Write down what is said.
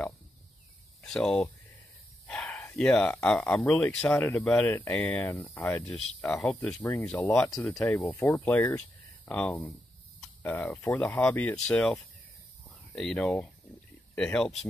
So yeah, I'm really excited about it, and I hope this brings a lot to the table for players, for the hobby itself. You know, it helps.